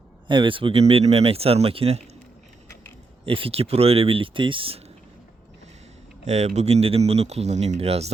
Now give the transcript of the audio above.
Evet, bugün benim emektar makine F2 Pro ile birlikteyiz. Bugün dedim bunu kullanayım biraz da.